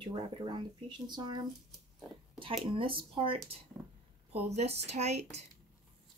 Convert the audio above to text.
To wrap it around the patient's arm, tighten this part, pull this tight.